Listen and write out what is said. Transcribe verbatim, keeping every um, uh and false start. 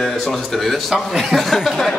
Son los esteroides.